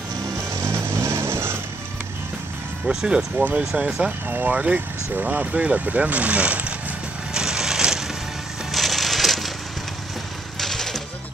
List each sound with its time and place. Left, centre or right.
0.8 s vehicle: right
2.9 s speech: centre
3.5 s speech: right
4.3 s speech: right
5.2 s speech: right
7.3 s a sound: centre
8.7 s a sound: centre
10.6 s music: centre